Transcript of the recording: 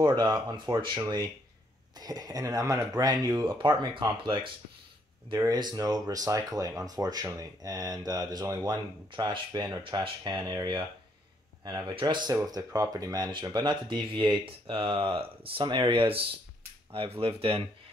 Florida, unfortunately, and I'm in a brand new apartment complex, there is no recycling, unfortunately, and there's only one trash bin or trash can area. And I've addressed it with the property management, but not to deviate, some areas I've lived in,